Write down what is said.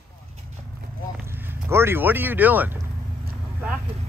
Gordy, what are you doing? I'm backing.